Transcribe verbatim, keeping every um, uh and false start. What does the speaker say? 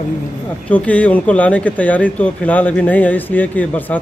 अब चूँकि उनको लाने की तैयारी तो फिलहाल अभी नहीं है, इसलिए कि बरसात।